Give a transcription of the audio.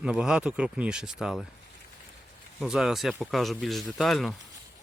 Набагато крупніші стали. Ну, зараз я покажу більш детально.